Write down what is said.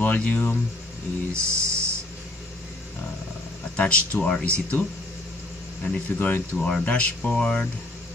Volume is attached to our EC2, and if you go into our dashboard,